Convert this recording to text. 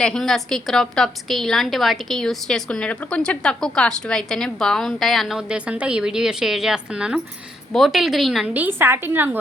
లెహెంగాస్కి, crop టాప్స్కి ఇలాంటి వాటికి use చేసుకునేటప్పుడు కొంచెం తక్కువ కాస్ట్ అయితేనే బాగుంటాయి అన్న ఉద్దేశంతో ఈ వీడియో షేర్ చేస్తున్నాను. బోటిల్ గ్రీన్ అండి, సాటిన్ రంగు.